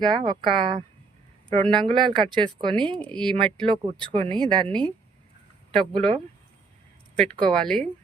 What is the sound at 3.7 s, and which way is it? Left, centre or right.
Speech, right.